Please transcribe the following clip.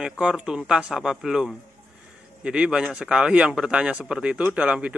Ekor tuntas apa belum? Jadi banyak sekali yang bertanya seperti itu. Dalam video.